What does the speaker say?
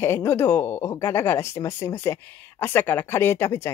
喉をガラガラしてます。すいません。朝からカレー食べちゃい。